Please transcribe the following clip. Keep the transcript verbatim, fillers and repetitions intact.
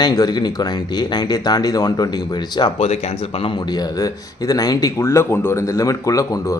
இங்கே வரைக்கும் நிற்கும் நைன்ட்டி. நைன்ட்டியை தாண்டி இது ஒன் டுவெண்ட்டிக்கு போயிடுச்சு. அப்போ இதை கேன்சல் பண்ண முடியாது. இது நைன்ட்டிக்குள்ளே கொண்டு வரும், இந்த லிமிட்குள்ளே கொண்டு வரும்.